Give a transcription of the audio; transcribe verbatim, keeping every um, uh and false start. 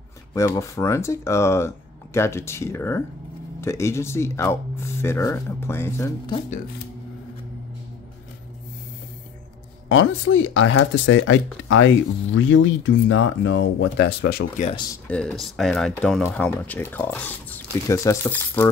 We have a Forensic uh, Gadgeteer, to Agency Outfitter, and Plains and Detective. Honestly, I have to say, I, I really do not know what that special guest is, and I don't know how much it costs, because that's the first.